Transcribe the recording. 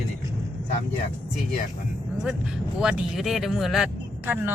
นี่สามแยกสี่แยกมัน กูว่าดีอยู่เด้ได้มื้อละพันเนาะ